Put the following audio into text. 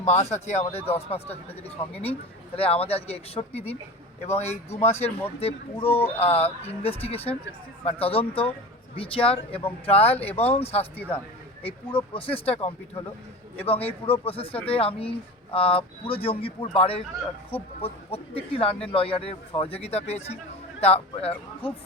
মাস আছে আমাদের 10 মাসটা, সেটা যদি সঙ্গে নিই তাহলে আমাদের আজকে 61 দিন এবং এই 2 মাসের মধ্যে পুরো ইনভেস্টিগেশন মানে তদন্ত, বিচার এবং ট্রায়াল এবং শাস্তিদান, এই পুরো প্রসেসটা কমপ্লিট হলো। এবং এই পুরো প্রসেসটাতে আমি পুরো জঙ্গিপুর বারের খুব প্রত্যেকটি লার্নেড লয়ারের সহযোগিতা পেয়েছি। তা খুব।